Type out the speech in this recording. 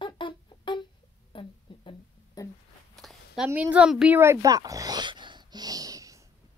That means I'm be right back.